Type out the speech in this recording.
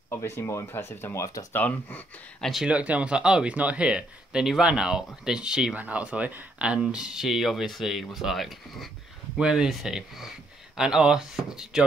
Obviously more impressive than what I've just done. And she looked and was like, oh, he's not here. Then he ran out. Then she ran out, sorry. And she obviously was like, where is he? And asked Joe.